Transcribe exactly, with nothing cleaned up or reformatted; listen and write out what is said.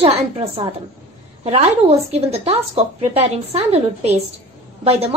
And prasadam. Rayudu was given the task of preparing sandalwood paste by the.